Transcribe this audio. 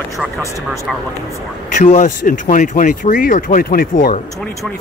Truck customers are looking for. To us in 2023 or 2024? 2023.